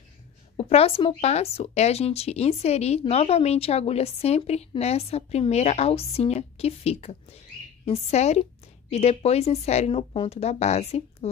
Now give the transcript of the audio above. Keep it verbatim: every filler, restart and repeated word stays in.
O próximo passo é a gente inserir novamente a agulha sempre nessa primeira alcinha que fica. Insere e depois insere no ponto da base.